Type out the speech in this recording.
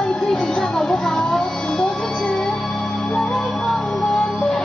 一次一起唱好不好？请多支持。